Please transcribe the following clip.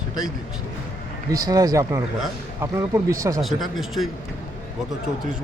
সেটাই দেখছি। বিশ্বাস আছে আপনার উপর? হ্যাঁ? আপনার উপর বিশ্বাস আছে? সেটা নিশ্চয়ই, গত 34।